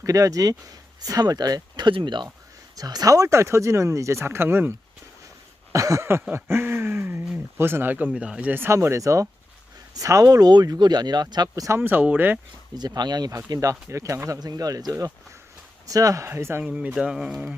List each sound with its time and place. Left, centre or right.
0.0 s speech: right
2.7 s speech: right
5.7 s speech: right
8.7 s speech: right
11.8 s speech: right
12.7 s speech: right
14.3 s speech: right; by 17.6 s centre